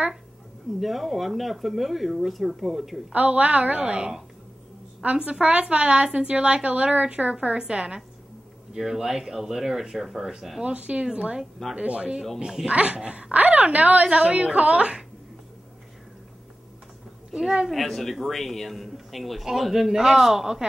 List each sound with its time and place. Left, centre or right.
0.7 s a man's voice: centre
3.1 s a woman's voice: right
5.2 s a woman's voice: right
8.7 s speech: centre
10.6 s a woman's voice: right
17.3 s speech: centre
17.6 s a man's voice: centre